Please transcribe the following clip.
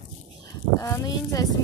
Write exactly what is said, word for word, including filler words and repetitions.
Ну, я не знаю, если